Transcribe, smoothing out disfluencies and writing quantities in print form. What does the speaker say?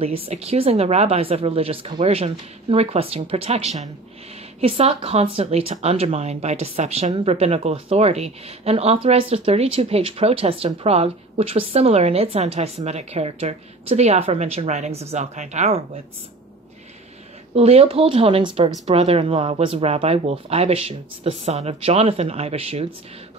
Accusing the rabbis of religious coercion and requesting protection. He sought constantly to undermine, by deception, rabbinical authority, and authorized a 32-page protest in Prague, which was similar in its anti-Semitic character to the aforementioned writings of Zalkind Auerwitz. Leopold Honigsberg's brother-in-law was Rabbi Wolf Eibeschutz, the son of Jonathan Eibeschutz,